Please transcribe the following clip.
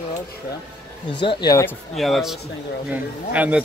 Ultra. Is that? Yeah, that's. Yeah. And the